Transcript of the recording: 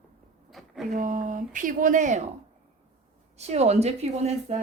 이거 피곤해요. 시우 언제 피곤했어요?